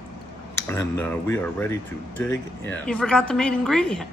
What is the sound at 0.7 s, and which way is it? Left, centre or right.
A woman's voice, centre.